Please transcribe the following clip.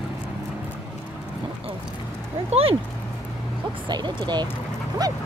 Uh-oh. We're going. So excited today. Come on.